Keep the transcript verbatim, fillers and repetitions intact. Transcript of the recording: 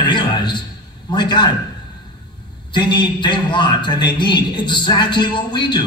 Realized, my God, they need, they want, and they need exactly what we do.